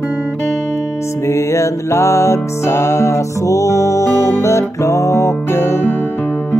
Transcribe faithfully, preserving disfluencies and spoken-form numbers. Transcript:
Snøen legger seg som et laken.